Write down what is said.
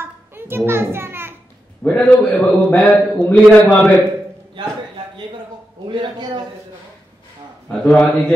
उनके पास जाना है। बेटा तो मैं उंगली रख वहां पे, यहाँ पे, यहीं पे रखो, उंगली रख के रखो। हाँ, थोड़ा नीचे।